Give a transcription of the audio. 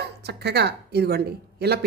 చక్కగా ఇదిగోండి ఇలా.